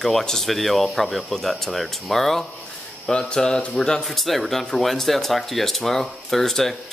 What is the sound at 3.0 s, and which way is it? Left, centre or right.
Speech, centre.